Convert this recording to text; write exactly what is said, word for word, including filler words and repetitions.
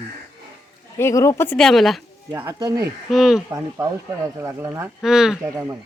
एक रोपच द्या मला. ते आता नाही, हम्म. पाणी पाऊस पडायचा लागला ना हां. त्या टायमाला.